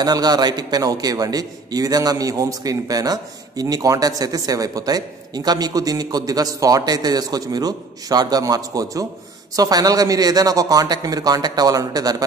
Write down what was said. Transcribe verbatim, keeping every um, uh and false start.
ఫైనల్గా రైట్ పైన ఓకే ఇవ్వండి. ఈ విధంగా మీ హోమ్ స్క్రీన్ పైన ఇన్ని కాంటాక్ట్స్ అయితే సేవ్ అయిపోతాయి. ఇంకా మీకు దీన్ని కొద్దిగా సార్ట్ అయితే చేసుకోవచ్చు, మీరు షార్ట్గా మార్చుకోవచ్చు. సో ఫైనల్గా మీరు ఏదైనా ఒక కాంటాక్ట్ మీరు కాంటాక్ట్ అవ్వాలంటే దానిపైన.